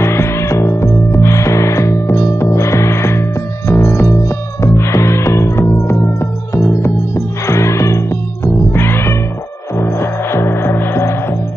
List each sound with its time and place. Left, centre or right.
0.0 s music: left
8.7 s cat: left
9.8 s music: left